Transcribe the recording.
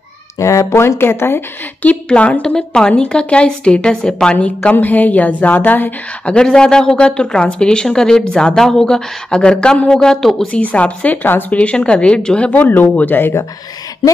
Point कहता है कि प्लांट में पानी का क्या स्टेटस है, पानी कम है या ज़्यादा है। अगर ज़्यादा होगा तो ट्रांसपीरेशन का रेट ज़्यादा होगा, अगर कम होगा तो उसी हिसाब से ट्रांसपीरेशन का रेट जो है वो लो हो जाएगा।